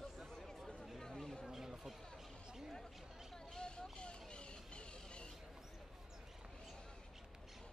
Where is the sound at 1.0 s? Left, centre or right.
Centre.